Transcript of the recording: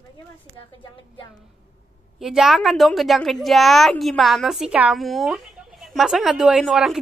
Sebenarnya masih gak kejang-kejang. Ya jangan dong kejang-kejang. Gimana sih kamu? Masa ngedoain orang?